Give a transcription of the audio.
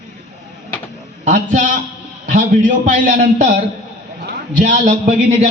आजचा हा व्हिडिओ पाहिल्यानंतर ज्या लगबगीने ज्या